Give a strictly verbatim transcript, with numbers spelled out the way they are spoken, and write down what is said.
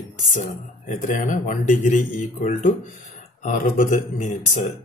എത്രയാണ്? One degree equal to അറുപത് minutes.